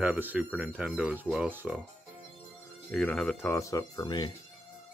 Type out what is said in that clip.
Have a Super Nintendo as well, so you're gonna have a toss-up for me.